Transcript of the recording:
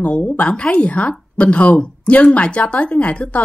Ngủ bà không thấy gì hết, bình thường. Nhưng mà cho tới cái ngày thứ tư.